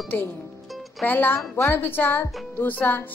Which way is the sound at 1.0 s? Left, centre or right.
Left.